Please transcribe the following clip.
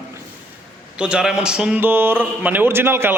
তো যারা এমন সুন্দর মানে অরিজিনাল কালার।